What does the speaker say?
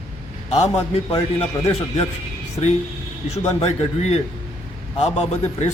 આમ આદમી પાર્ટીના પ્રદેશ અધ્યક્ષ શ્રી ઈસુદાનભાઈ ગઢવીએ આ બાબતે પ્રેસ